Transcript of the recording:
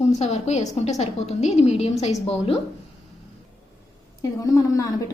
Spoons వరకు వేసుకుంటే సరిపోతుంది. ఇది medium size bowl. ఇదిగోండి, మనం నానబెట్టుకున్న.